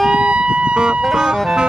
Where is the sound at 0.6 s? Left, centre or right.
Right.